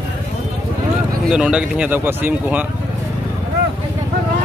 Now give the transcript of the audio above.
ᱤᱧ ᱫᱚ ᱱᱚᱸᱰᱮ ᱜᱮ ᱛᱮᱦᱮᱧ ᱦᱟᱛᱟᱣ ᱠᱚᱣᱟ ᱥᱤᱢ ᱠᱚ ᱦᱟᱸᱜ।